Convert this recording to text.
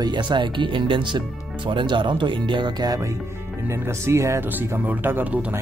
भाई ऐसा है कि इंडियन से फॉरेन जा रहा हूँ तो इंडिया का क्या है भाई, इंडियन का सी है तो सी का मैं उल्टा कर दूँ तो।